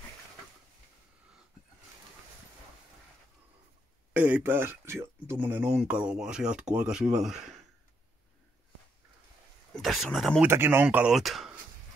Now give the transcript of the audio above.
Ei pääse, tuommoinen onkalo, vaan se jatkuu aika syvälle. Tässä on näitä muitakin onkaloita.